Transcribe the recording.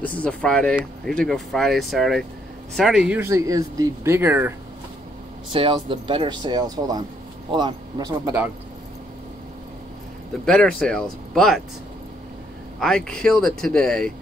This is a Friday. I usually go Friday, Saturday. Saturday usually is the bigger sales, the better sales. Hold on. Hold on. I'm messing with my dog. The better sales, but I killed it today.